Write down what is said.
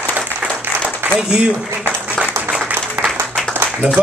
Thank you. Now,